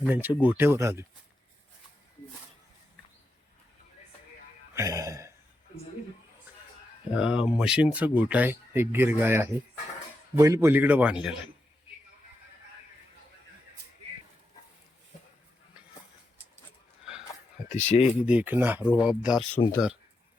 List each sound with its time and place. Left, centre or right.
0.0 s speech: centre
4.7 s a sound: centre
7.1 s speech: centre
17.8 s speech: left
18.3 s speech: centre